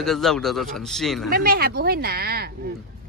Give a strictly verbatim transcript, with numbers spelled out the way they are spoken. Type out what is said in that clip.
这个肉的都成线了。妹妹还不会拿。嗯。